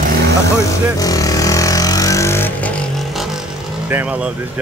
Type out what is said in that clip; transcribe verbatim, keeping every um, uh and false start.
Oh shit. Damn, I love this job.